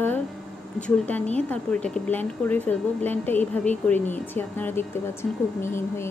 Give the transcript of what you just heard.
ঝোলটা নিয়ে তারপর এটাকে ব্লেন্ড করে ফেলবো। ব্লেন্ডটা এভাবেই করে নিয়েছি, আপনারা দেখতে পাচ্ছেন খুব মিহিন হয়ে।